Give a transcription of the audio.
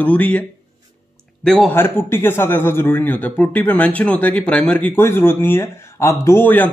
जरूरी है। देखो हर पुट्टी के साथ ऐसा जरूरी नहीं होता, पुट्टी पे मेंशन होता है कि प्राइमर की कोई जरूरत नहीं है, आप 2 या